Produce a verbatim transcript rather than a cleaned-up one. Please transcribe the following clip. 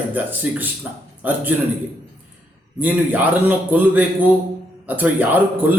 ಇದ್ದ ಶ್ರೀಕೃಷ್ಣ ಅರ್ಜುನನಿಗೆ, ನೀನು ಯಾರನ್ನು ಕೊಲ್ಲಬೇಕು ಅಥವಾ ಯಾರು ಕೊಲ್ಲ.